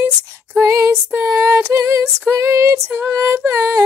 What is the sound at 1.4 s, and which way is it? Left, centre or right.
Female singing, right.